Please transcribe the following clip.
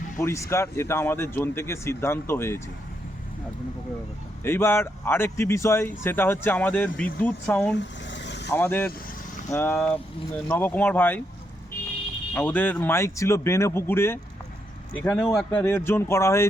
পরিষ্কার, এটা আমাদের জোন থেকে সিদ্ধান্ত হয়েছে। এইবার আরেকটি বিষয়, সেটা হচ্ছে আমাদের বিদ্যুৎ সাউন্ড, আমাদের নবকুমার ভাই, ওদের মাইক ছিল বেনেপুকুরে, এখানেও একটা রেড জোন করা হয়েছে।